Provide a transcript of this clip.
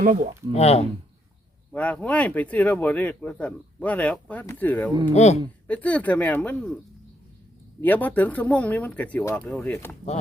มาบอก ว่าห้วยไปซื้อแล้วบ่เรียกว่าซั่นว่าแล้วว่าซื้อแล้ว เออ ไปซื้อแต่แม่มัน เดี๋ยวบ่ถึงชั่วโมงนี้มันก็สิออกแล้วเรียก